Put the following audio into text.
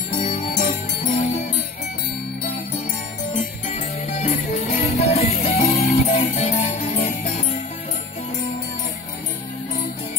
(no speech)